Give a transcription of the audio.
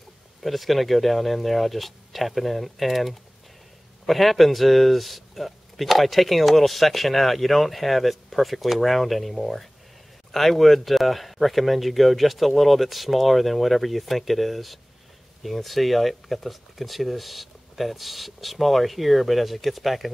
But it's going to go down in there. I'll just tap it in. And what happens is by taking a little section out, you don't have it perfectly round anymore. I would recommend you go just a little bit smaller than whatever you think it is. You can see I got this. You can see this that it's smaller here, but as it gets back in